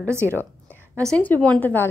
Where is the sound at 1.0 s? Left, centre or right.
Centre.